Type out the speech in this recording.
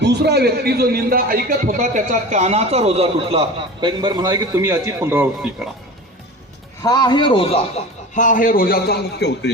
दुसरा व्यक्ती जो निंदा ऐकत होता त्याचा कानाचा रोजा तुटला. पैगंबर म्हणाले की तुम्ही याची पुनरावृत्ती करा. हा आहे रोजा, हा आहे रोजाचा मुख्य उद्देश.